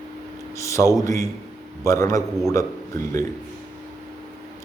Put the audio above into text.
Saudi ഭരണകൂടത്തിലെ.